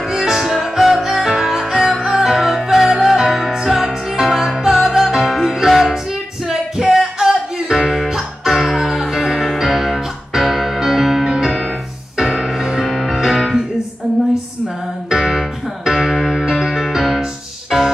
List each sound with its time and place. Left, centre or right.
0.0 s music: centre
8.5 s music: centre
11.3 s music: centre
12.8 s music: centre
13.1 s music: centre
15.0 s music: centre